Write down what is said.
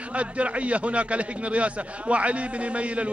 الدرعية هناك لهجن الرئاسة وعلي بن ميل.